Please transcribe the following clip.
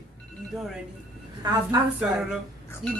You don't already. I've answered. You.